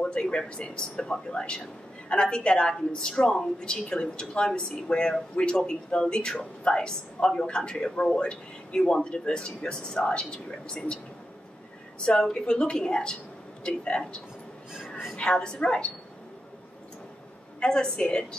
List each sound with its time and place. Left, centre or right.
0.0 s speech: centre
12.0 s speech: centre
17.6 s speech: centre